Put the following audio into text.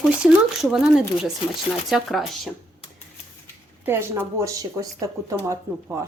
Якусь інакшу, вона не дуже смачна, ця краще. Теж на борщик ось таку томатну пасту.